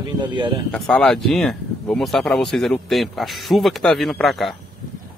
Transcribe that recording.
Vindo ali, era. A saladinha, vou mostrar pra vocês ali o tempo, a chuva que tá vindo pra cá.